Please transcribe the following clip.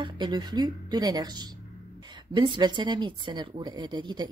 Et le flux de l'énergie. بالنسبة لتلاميذ السنة الأولى إعدادي.